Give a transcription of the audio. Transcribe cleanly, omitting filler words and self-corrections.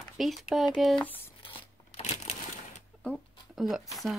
Beef burgers. Oh, we got some.